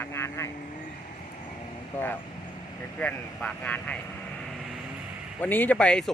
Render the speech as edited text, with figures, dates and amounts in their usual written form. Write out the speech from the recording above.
งานให้ ก็ ครับเป็นเพื่อนฝากงานให้ วันนี้จะไป